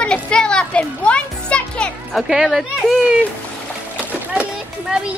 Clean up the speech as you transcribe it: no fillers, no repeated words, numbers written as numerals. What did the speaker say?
Going to fill up in 1 second. Okay, let's see. Mommy,